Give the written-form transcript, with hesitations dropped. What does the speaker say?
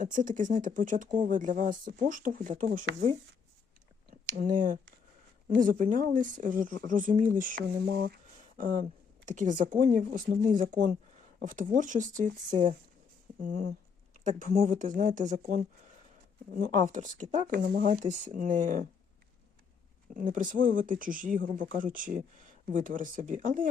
Це такий, знаєте, початковий для вас поштовх для того, щоб ви не зупинялись, розуміли, що нема таких законів. Основний закон в творчості — це, так би мовити, знаєте, закон, ну, авторський, так? І намагайтесь не присвоювати чужі, грубо кажучи, витвори собі. Але